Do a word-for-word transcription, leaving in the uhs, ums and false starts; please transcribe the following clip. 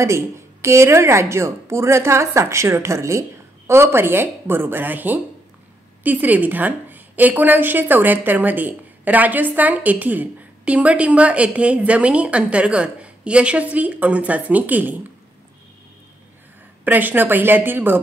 मध्ये केरळ राज्य पूर्णतः साक्षर ठरले. अ पर्याय बरोबर आहे. तिसरे विधान, एकोणावीसशे चौऱ्याहत्तरमध्ये राजस्थान येथील टिंबटिंब येथे जमिनी अंतर्गत यशस्वी अणुचाचणी केली. प्रश्न पहिल्यातील ब.